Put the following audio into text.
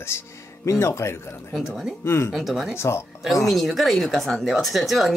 だし、みんなオカイルカなんだよね。本当はね。うん。本当はね。そう。だから海にいるからイルカさんで、私たちは。